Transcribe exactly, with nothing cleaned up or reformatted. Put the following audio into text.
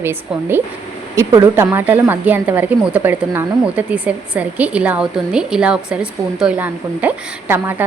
వేసుకోండి. ఇప్పుడు టమాటాలు మగ్గేంత వరకు మూత పెడుతున్నాను. మూత తీసేసరికి ఇలా అవుతుంది. ఇలా ఒకసారి స్పూన్తో ఇలా అనుకుంటే టమాటా.